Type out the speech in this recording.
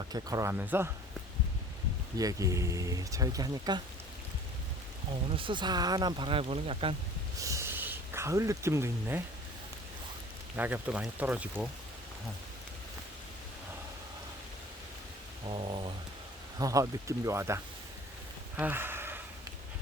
이렇게 걸어가면서 이 얘기 저 얘기 하니까 오늘 스산한 바람을 보는 게 약간 가을 느낌도 있네. 낙엽도 많이 떨어지고 느낌 묘하다. 아.